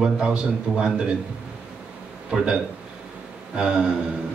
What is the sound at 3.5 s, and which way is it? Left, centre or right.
Speech, centre.